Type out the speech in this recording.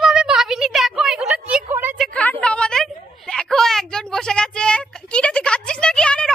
আমি ভাবিনি। দেখো এগুলো কি করেছে কাণ্ড আমাদের। দেখো একজন বসে গেছে। কি রে, তুই খাচ্ছিস নাকি? আরে।